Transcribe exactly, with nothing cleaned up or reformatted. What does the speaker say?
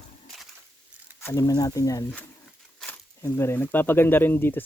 Tanim na natin yan. Siyempre, nagpapaganda rin dito.